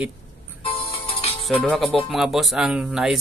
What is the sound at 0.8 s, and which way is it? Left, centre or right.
Music, left.